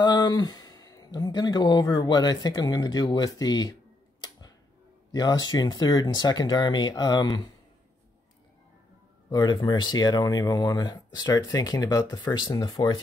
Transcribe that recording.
I'm going to go over what I think I'm going to do with the Austrian 3rd and 2nd Army. Lord of mercy, I don't even want to start thinking about the 1st and the 4th.